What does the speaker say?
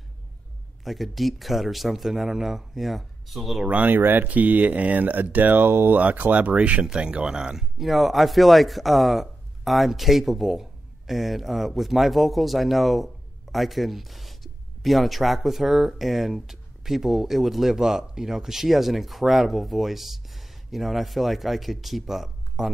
Like a deep cut or something. I don't know. Yeah. So a little Ronnie Radke and Adele collaboration thing going on. You know, I feel like I'm capable. And with my vocals, I know I can be on a track with her and people, it would live up, you know, because she has an incredible voice, you know, and I feel like I could keep up.